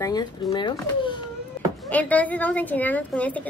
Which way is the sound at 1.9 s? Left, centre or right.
Centre.